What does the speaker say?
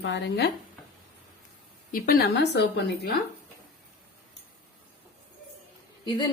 பாருங்க. இப்ப நம்ம சர்வ் பண்ணிக்கலாம். இது.